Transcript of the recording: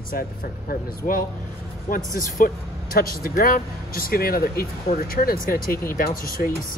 Inside the front compartment as well. Once this foot touches the ground, just give me another eighth quarter turn, and it's going to take any bounce or sway you see.